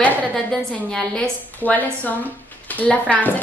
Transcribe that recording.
Voy a tratar de enseñarles cuáles son las fragancias.